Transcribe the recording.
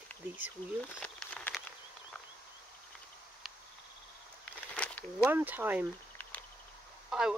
These wheels. One time I